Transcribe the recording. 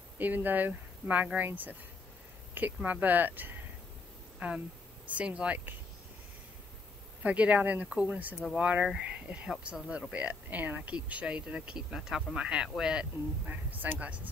Even though migraines have kicked my butt, seems like if I get out in the coolness of the water, it helps a little bit. And I keep shaded, I keep my top of my hat wet and my sunglasses.